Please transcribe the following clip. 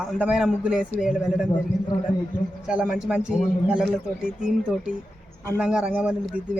అందమైన ముగ్గులు వేసి వెళ్ళడం జరిగింది. ఇక్కడ చాలా మంచి మంచి కలర్లతోటి, థీమ్ తోటి అందంగా రంగవల్లులు దిద్ది.